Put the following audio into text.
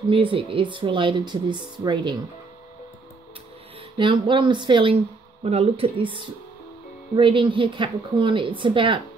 Music is related to this reading. Now, what I was feeling when I looked at this reading here, Capricorn, it's about